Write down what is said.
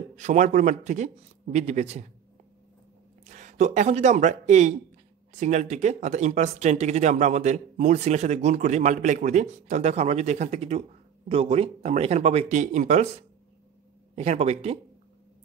সময়ের পরিমাণ ঠিকই বৃদ্ধি পেয়েছে। তো এখন যদি আমরা এই সিগন্যালটিকে অর্থাৎ ইম্পালস ট্রেনটিকে যদি আমরা আমাদের মূল সিগন্যালের সাথে গুণ করে দিই, মাল্টিপ্লাই করে দিই, তাহলে দেখো আমরা যদি এখান থেকে একটু ড্র করি, আমরা এখানে পাবো একটি ইম্পালস, এখানে পাবো একটি।